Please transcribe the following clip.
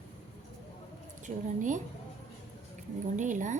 చూడండి, ఇదిగోండి ఇలా.